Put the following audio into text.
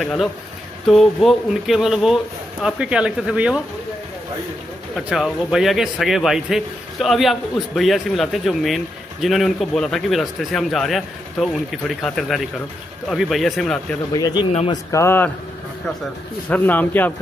लगा लो। तो वो उनके मतलब वो आपके क्या लगते थे भैया वो? अच्छा, वो भैया के सगे भाई थे। तो अभी आप उस भैया से मिलाते हैं जो मेन, जिन्होंने उनको बोला था कि भी रास्ते से हम जा रहे हैं तो उनकी थोड़ी खातिरदारी करो। तो अभी भैया से मिलाते हैं। तो भैया जी नमस्कार। नमस्कार सर। सर नाम क्या आपका?